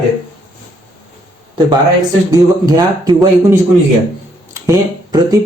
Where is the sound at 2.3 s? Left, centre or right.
Centre.